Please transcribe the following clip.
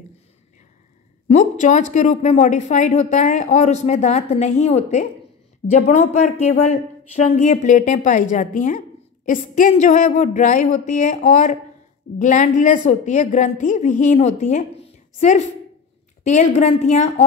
मुख चोंच के रूप में मॉडिफाइड होता है और उसमें दांत नहीं होते। जबड़ों पर केवल श्रृंगीय प्लेटें पाई जाती हैं। स्किन जो है वो ड्राई होती है और ग्लैंडलेस होती है, ग्रंथि विहीन होती है। सिर्फ तेल ग्रंथियां।